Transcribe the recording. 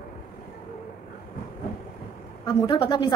आप मोटा और पतला अपने।